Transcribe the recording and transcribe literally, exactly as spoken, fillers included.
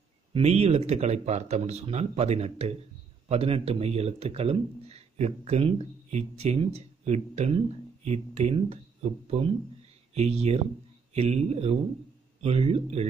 மெய் எழுத்துக்களை பார்த்தோம் என்று சொன்னால் பதினெட்டு. பதினெட்டு மெய் எழுத்துக்களும் இக்குங், இச்சிஞ்ச், இட்டுன், இத்திந்த், இப்பும், இய்யிர், இல், இவ், இள், இள்.